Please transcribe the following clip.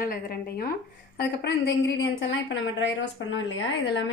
இது ரெண்டையும். அதுக்கப்புறம் இந்த இன்க்ரீடியன்ஸ் எல்லாம் இப்போ நம்ம ட்ரை ரோஸ்ட் பண்ணோம் இல்லையா, இதெல்லாமே.